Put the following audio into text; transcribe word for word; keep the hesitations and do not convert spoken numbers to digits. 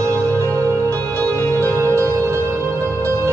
(no speech)